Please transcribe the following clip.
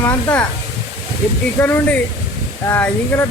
అంతా ఇక్కడ నుండి ఇంకల.